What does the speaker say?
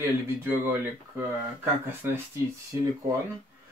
Видеоролик, как оснастить силикон.